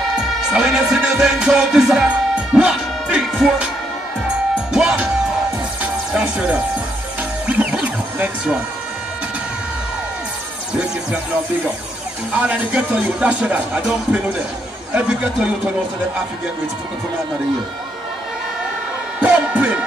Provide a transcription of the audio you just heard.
So when you see the Benz out, is a 1, 3, 4, 1. That's it up. Next one. Break it down now, big up. All of the ghetto youth, dash it out. I don't play no them. Every ghetto youth know so them have to get rich. Put up on another year. Dumpling.